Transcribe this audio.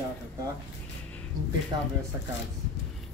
Tá? Impecável essa casa.